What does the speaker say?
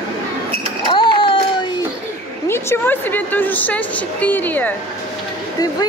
Ой, ничего себе, ты уже 6-4. Ты